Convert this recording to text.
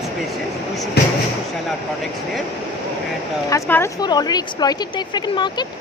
Spaces. We should be able to sell our products there. And has Bharat Forge already exploited the African market?